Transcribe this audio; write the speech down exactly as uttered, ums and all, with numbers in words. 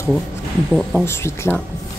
Bon, ensuite là,